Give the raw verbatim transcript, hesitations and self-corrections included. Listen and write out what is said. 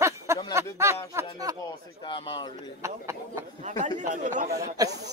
Comme la bite d'arche l'année passée que t'as mangé.